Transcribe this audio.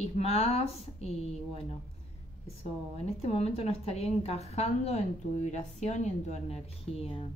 Más y bueno, eso en este momento no estaría encajando en tu vibración y en tu energía.